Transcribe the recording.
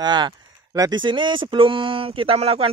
Nah, di sini sebelum kita melakukan